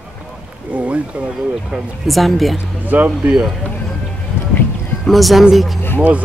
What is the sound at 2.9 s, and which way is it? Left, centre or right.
Speech, right.